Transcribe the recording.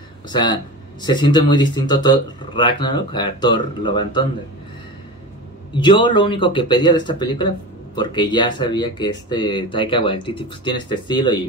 O sea, se siente muy distinto Thor Ragnarok a Thor Love and Thunder. Yo lo único que pedía de esta película, porque ya sabía que este Taika Waititi pues tiene este estilo y